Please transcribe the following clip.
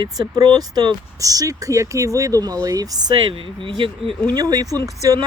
Це просто пшик, який видумали, і все. У нього і функціонал.